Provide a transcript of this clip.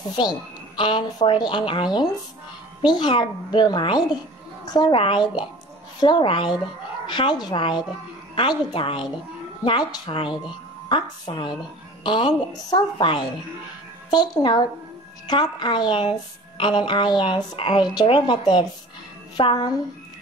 Zinc. And for the anions, we have bromide, chloride, fluoride, hydride, iodide, nitride, oxide, and sulfide. Take note, cations and anions are derivatives from